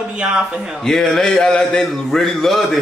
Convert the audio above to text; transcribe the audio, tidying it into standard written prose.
and beyond for him. Yeah, and they really loved it.